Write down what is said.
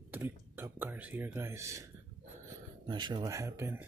Three cop cars here, guys. Not sure what happened.